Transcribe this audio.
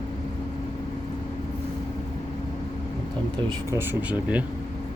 No tamte już w koszu grzebie.